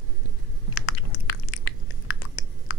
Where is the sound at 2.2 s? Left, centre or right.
Left.